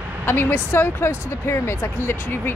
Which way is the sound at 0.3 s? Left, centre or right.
Left.